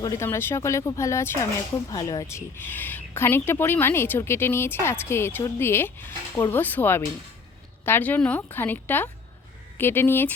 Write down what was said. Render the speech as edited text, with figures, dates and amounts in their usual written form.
করি তোমরা সকলে খুব ভালো আছো, আমিও খুব ভালো আছি। খানিকটা পরিমাণ এঁচোড় কেটে নিয়েছি। আজকে এঁচোড় দিয়ে করব সোয়াবিন, তার জন্য খানিকটা কেটে নিয়েছি।